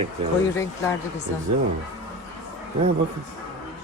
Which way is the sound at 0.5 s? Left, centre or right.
Centre.